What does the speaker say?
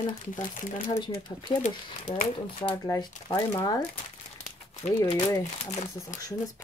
Weihnachten basteln. Dann habe ich mir Papier bestellt und zwar gleich dreimal. Uiuiui, aber das ist auch schönes